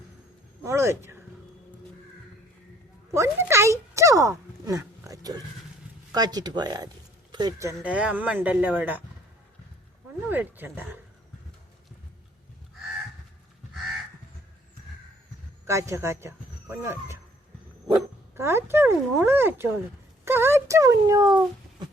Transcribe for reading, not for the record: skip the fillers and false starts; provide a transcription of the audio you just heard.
മോള് കഴിച്ചോ? പൊന്ന് കഴിച്ചോ? എന്നാ കഴിച്ചോളൂ. കഴിച്ചിട്ട് പോയാൽ മതി. പേടിച്ചണ്ടേ, അമ്മ ഉണ്ടല്ലോ ഇവിടെ. ഒന്ന് പേടിച്ചണ്ട. കാച്ചോ കാച്ചോ, പൊന്നു കഴിച്ചോ, കാച്ചോളി മോള് കഴിച്ചോളി, കാച്ചോ പൊന്നോ.